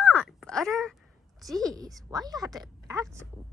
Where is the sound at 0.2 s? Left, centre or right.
Centre.